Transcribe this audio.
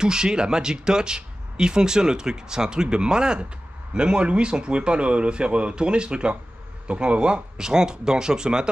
Toucher, la Magic Touch, il fonctionne le truc. C'est un truc de malade. Même moi, Louis, on pouvait pas le faire tourner ce truc-là. Donc là, on va voir. Je rentre dans le shop ce matin.